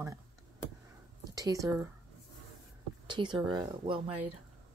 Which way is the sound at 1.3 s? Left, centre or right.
Centre.